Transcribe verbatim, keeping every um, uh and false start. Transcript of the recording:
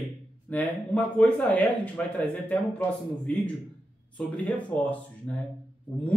Né? Uma coisa é, a gente vai trazer até no próximo vídeo sobre reforços, né? O